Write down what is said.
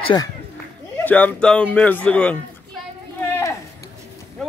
Jabta Mexico.